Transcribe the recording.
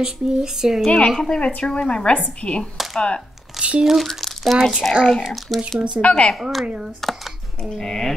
Krispy cereal. Dang, I can't believe I threw away my recipe, but 2 bags of marshmallows and Oreos. And